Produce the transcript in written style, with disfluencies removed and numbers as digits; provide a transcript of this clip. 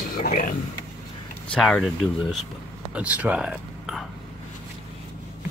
Again, it's hard to do this, but let's try it.